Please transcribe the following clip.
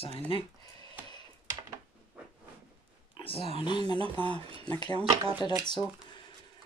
Sein, ne? So, dann haben wir nochmal eine Erklärungskarte dazu.